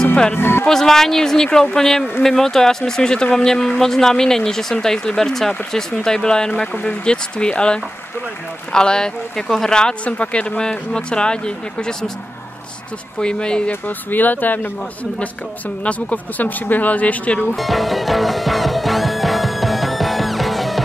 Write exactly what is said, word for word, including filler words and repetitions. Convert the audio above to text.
Super. Pozvání vzniklo úplně mimo to, já si myslím, že to o mně moc známý není, že jsem tady z Liberce, protože jsem tady byla jenom jakoby v dětství, ale, ale jako hrát sem pak jedeme moc rádi, jakože jsem to spojíme i jako s výletem, nebo jsem dneska jsem na zvukovku jsem přiběhla z Ještědu.